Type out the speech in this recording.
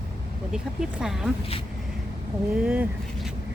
สวัสดีครับ23เออ